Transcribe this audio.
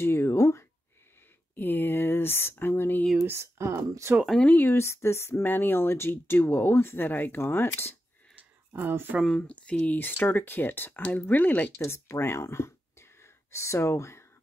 Do is I'm going to use, so I'm going to use this Maniology Duo that I got from the starter kit. I really like this brown. So